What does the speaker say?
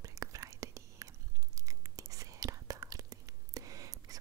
Black Friday di sera tardi. Mi sono